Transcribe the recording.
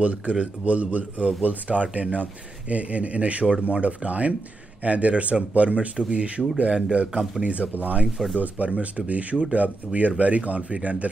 Will start in a short amount of time, and there are some permits to be issued and companies applying for those permits to be issued. We are very confident that.